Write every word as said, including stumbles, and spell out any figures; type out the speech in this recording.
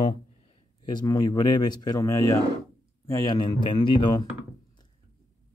Es muy breve, espero me haya, me hayan entendido.